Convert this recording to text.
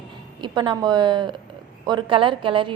இப்போ நம்ம ஒரு கலர் கிளறி.